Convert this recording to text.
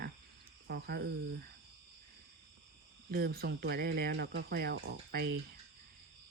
พอเขา เริ่มทรงตัวได้แล้ว เราก็ค่อยเอาออกไป